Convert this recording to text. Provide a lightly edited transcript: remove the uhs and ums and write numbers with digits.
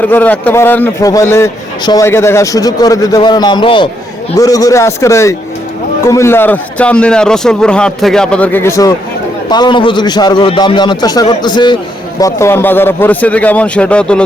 করে রাখতে পারেন, প্রোফাইলে সবাইকে দেখার সুযোগ করে দিতে পারেন। আমরাও ঘুরে ঘুরে আজকের এই কুমিল্লার চান্দিনা রসুলপুর হাট থেকে আপনাদেরকে কিছু পালন উপযোগী সার গরুর দাম জানার চেষ্টা করতেছি। বর্তমান বাজারের পরিস্থিতি কেমন সেটাও তুলে।